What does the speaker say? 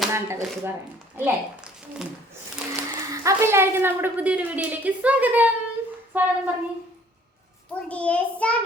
എന്നാണ് കൊച്ചു പറയണം അല്ലേ? അപ്പൊ എല്ലാവർക്കും നമ്മുടെ പുതിയൊരു വീഡിയോയിലേക്ക് സ്വാഗതം. സ്വാഗതം പറഞ്ഞേ. പുതിയ.